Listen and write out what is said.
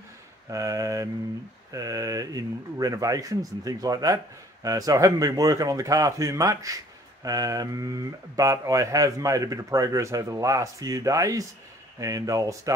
In renovations and things like that. So I haven't been working on the car too much, but I have made a bit of progress over the last few days, and I'll start.